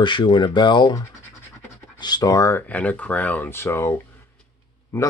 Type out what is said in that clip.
Horseshoe and a bell, star and a crown. So